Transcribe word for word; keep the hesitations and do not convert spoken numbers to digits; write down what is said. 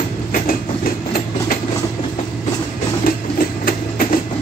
(no speech)